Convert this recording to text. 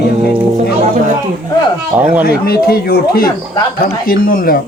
เอาวันนี้ มีที่อยู่ที่ทำกินนู่นแหละ